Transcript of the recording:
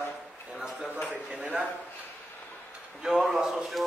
En las plantas en general. Yo lo asocio.